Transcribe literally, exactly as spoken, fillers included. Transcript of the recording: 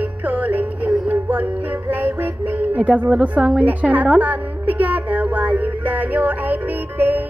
Calling, do you want to play with me? It does a little song when you turn it on. Fun together while you learn your A B C.